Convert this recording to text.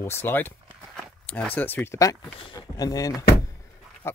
Slide. So that's through to the back, and then up.